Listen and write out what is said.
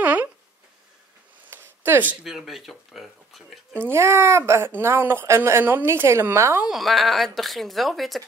Dus. Is hij weer een beetje op gewicht? Ja, nou nog en nog niet helemaal, maar het begint wel weer te